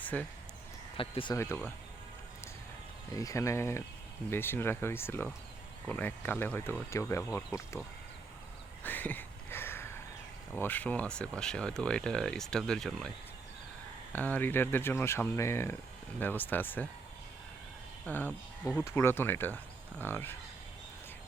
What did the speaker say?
আছে, থাকতেছে হয়তোবা। এইখানে বেসিন রাখা হয়েছিল, কোনো এক কালে হয়তো বা কেউ ব্যবহার করতো। ওয়াশরুমও আছে পাশে, হয়তো এটা স্টাফদের জন্যই। আর রিডারদের জন্য সামনে ব্যবস্থা আছে। বহুত পুরাতন এটা। আর।